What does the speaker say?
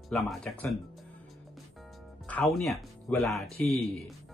ลามาแจ็กสัน เขาเนี่ยเวลาที่